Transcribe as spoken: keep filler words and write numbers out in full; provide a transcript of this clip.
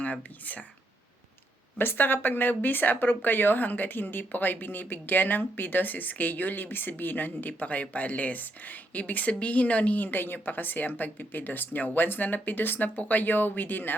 Visa. Basta kapag nag-visa approve kayo, hanggat hindi po kayo binibigyan ng P D O S schedule, ibig sabihin nun, hindi pa kayo paalis. Ibig sabihin nun, hihintay nyo pa kasi ang pagpi-P D O S nyo. Once na na-P D O S na po kayo, within a